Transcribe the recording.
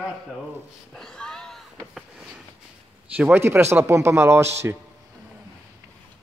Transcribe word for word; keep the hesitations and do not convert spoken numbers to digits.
Se vuoi ti presto la pompa Malossi.